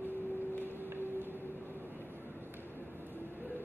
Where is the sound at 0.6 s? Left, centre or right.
Right.